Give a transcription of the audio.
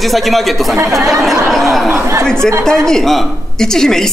崎マーケットさんになっちゃったね。それ絶対に、一姫一